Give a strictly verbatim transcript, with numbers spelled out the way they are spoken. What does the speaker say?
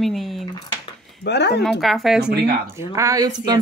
Menino. Bora, tomar um cafezinho. Não, obrigado. Ah, eu também.